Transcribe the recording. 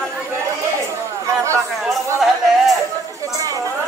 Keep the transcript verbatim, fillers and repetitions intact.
ବଡ଼ ବଡ଼ ହେଲେ।